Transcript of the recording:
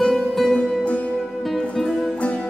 (no speech)